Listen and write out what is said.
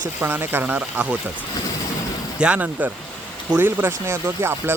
निश्चितपणाने करणार आहोतच. त्यानंतर पुढील प्रश्न येतो की आपल्याला.